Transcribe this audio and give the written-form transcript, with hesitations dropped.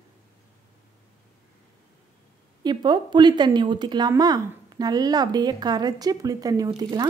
இப்போது புளி தண்ணி ஊற்றிக்கலாமா? நல்லா அப்படியே கரைச்சி புளி தண்ணி ஊற்றிக்கலாம்.